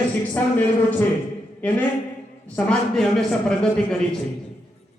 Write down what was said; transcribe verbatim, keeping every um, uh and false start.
શિક્ષણ મેળવ્યું છે એને સમાજની હંમેશા પ્રગતિ કરી છે.